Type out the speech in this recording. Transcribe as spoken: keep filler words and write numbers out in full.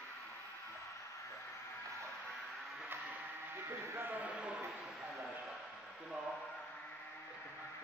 Genau.